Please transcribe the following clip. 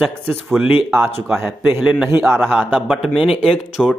Successfully आ चुका है। पहले नहीं आ रहा था, बट मैंने एक छोटे